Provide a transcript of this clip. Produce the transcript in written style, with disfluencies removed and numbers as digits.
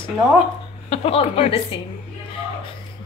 No? Almost the same.